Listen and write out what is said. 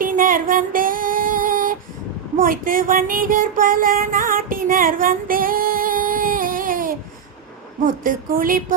நாட்டினர் வந்தே, மொய்த்து வணிகர் பல நாட்டினர் வந்தே, முத்து குளிப்ப.